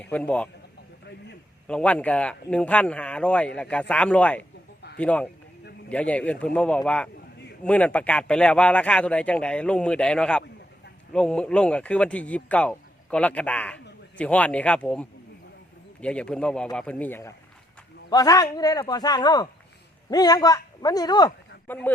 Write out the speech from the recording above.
เพิ่นบอก รางวัลก็1,500แล้วก็300พี่น้อง เดี๋ยวใหญ่เอื้อนเพิ่นมาบอกว่า มื้อนั้นประกาศไปแล้วว่าราคาเท่าใดจังใดลงมือใดเนาะครับ ลงก็คือวันที่29กรกฎาคมสิฮอดนี่ครับผม เดี๋ยวอย่าเพิ่นมาบอกว่าเพิ่นมีหยังครับ ก่อสร้างอยู่ไหนล่ะก่อสร้างเฮา มีหยังกว่ามันนี่ดูมันมืด